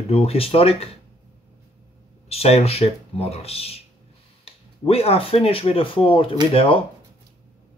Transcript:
Do historic sailship models. We are finished with the fourth video.